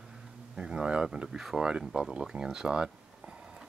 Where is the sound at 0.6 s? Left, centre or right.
Centre.